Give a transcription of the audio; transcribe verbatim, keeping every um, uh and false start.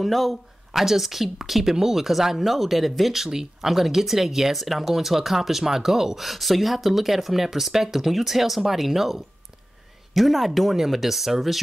No, I just keep keep it moving because I know that eventually I'm gonna get to that yes and I'm going to accomplish my goal. So you have to look at it from that perspective. When you tell somebody no, you're not doing them a disservice.